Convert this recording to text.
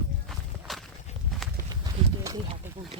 হেঁটে হেঁটেই হাটে পৌঁছে।